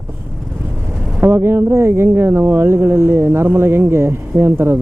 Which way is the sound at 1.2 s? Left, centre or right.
Right.